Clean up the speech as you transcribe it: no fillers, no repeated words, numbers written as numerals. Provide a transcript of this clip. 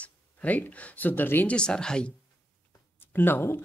right? So the ranges are high. Now